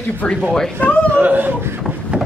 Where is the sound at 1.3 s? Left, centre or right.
Right.